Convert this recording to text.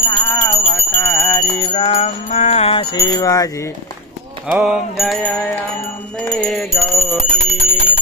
अवतारी Brahma Shivaji. Om Jai Ambe Gauri.